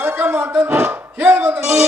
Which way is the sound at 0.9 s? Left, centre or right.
Right.